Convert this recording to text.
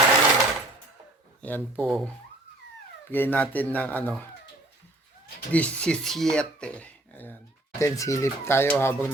Ayan po. Bigay natin ng ano, 17. Ayan. Then silip tayo habang